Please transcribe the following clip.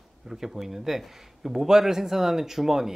이렇게 보이는데, 모발을 생산하는 주머니.